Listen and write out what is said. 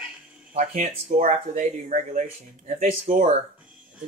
If I can't score after they do in regulation. And if they score,